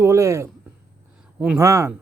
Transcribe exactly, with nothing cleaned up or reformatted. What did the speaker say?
বলে উঠান।